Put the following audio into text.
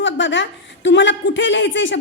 बघा, तुम्हाला कुठे लिहायचंय शब्द.